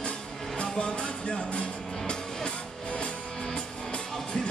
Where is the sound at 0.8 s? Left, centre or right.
Left.